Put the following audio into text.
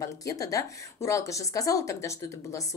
Банкета, да, Уралка же сказала тогда, что это была